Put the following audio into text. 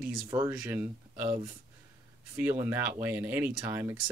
version of Feelin' That Way and Anytime, except